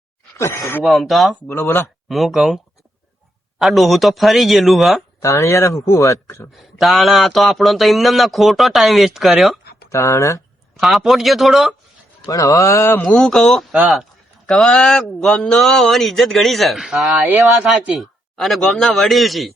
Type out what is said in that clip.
ટપુભા, આમ તો આવ. બોલો બોલો. હું કહું, આ ડોહું તો ફરી ગયેલું હા. તાણે યાર, હું વાત કરો? તાણા આ તો આપણો તો એમને એમના ખોટો ટાઈમ વેસ્ટ કર્યો. તાણે. હાપોટ ગયો થોડો. પણ હવે હું કહું કે હવે ગોમનો ઓન ઇજ્જત ઘણી છે. હા, એ વાત સાચી. અને ગોમના વડીલ છે.